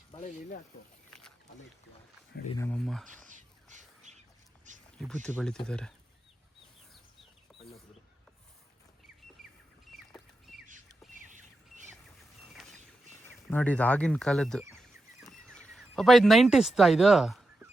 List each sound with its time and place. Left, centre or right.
0.1 s speech: left
1.1 s a sound: centre
2.5 s speech: centre
3.2 s a sound: right
4.9 s speech: centre
9.4 s bird: centre
11.1 s squawk: right
13.5 s speech: centre
14.8 s a sound: centre